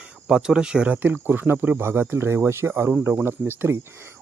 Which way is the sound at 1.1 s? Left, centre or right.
Right.